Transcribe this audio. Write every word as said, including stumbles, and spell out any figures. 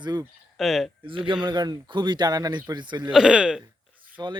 যুগ, হ্যাঁ। যুগে মনে করেন খুবই টানাটানি করে চলে চলে।